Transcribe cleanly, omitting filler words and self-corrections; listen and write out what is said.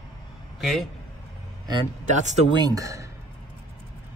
Okay, and that's the wing.